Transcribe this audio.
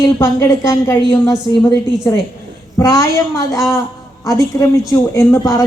പങ്കെടുക്കാൻ കഴിയുന്ന ശ്രീമതി ടീച്ചറെ പ്രായം അതിക്രമിച്ചു എന്ന്.